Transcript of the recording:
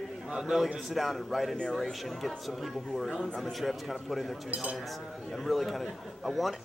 I'm really going to sit down and write a narration, get some people who are on the trip to kind of put in their 2 cents, and really kind of, I want